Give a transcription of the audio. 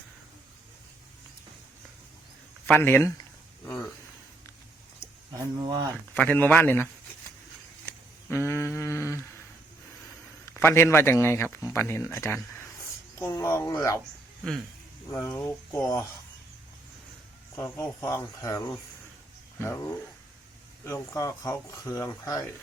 ฝันเห็น อืม ฝันเมื่อวาน ฝันเห็นเมื่อวานเนี่ยนะ ฝันเห็นว่าจังไงครับ ผมฝันเห็นอาจารย์ ก็นอนหลับ อืม ไม่รู้ตัว ก็ฟังเห็น แล้วก็เขาเคืองให้